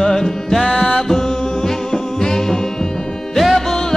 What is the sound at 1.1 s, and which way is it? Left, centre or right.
Music, centre.